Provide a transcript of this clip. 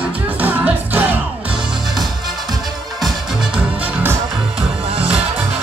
Let's go!